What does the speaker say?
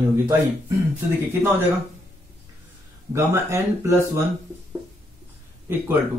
होगी। तो आइए, तो देखिए कितना हो जाएगा, gamma n plus 1 equal to.